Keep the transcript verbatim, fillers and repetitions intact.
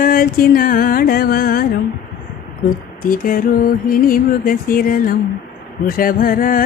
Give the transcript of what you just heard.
దాల్చిన ఆడవారం కృత్తిక రోహిణి మృగశిరలం వృషభరా.